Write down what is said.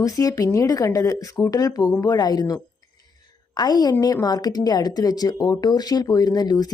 ലൂസിയെ പിന്നീട് കണ്ടത് സ്കൂട്ടറിൽ പോകുമ്പോഴായിരുന്നു. INA മാർക്കറ്റിന്റെ അടുത്ത് വെച്ച് ഓട്ടോറിക്ഷയിൽ പോയിരുന്ന ലൂസി.